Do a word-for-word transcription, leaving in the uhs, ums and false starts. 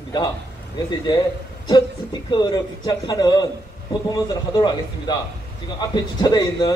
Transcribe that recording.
그래서 이제 첫 스티커를 부착하는 퍼포먼스를 하도록 하겠습니다. 지금 앞에 주차되어 있는.